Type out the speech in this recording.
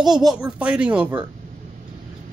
What we're fighting over.